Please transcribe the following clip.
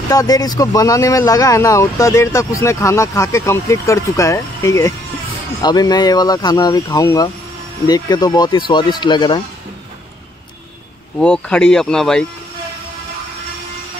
जितना देर इसको बनाने में लगा है ना, उतना देर तक उसने खाना खा के कंप्लीट कर चुका है, ठीक है। अभी मैं ये वाला खाना अभी खाऊंगा, देख के तो बहुत ही स्वादिष्ट लग रहा है। वो खड़ी है अपना बाइक।